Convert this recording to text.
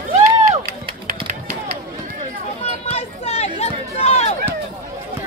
Come on my side, let's go!